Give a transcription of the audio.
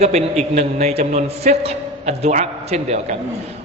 ก็เป็นอีกหนึ่งในจำนวนฟิกฮ์อัดดุอาเช่นเดียวกัน